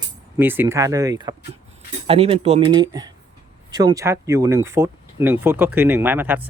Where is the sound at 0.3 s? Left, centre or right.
Centre.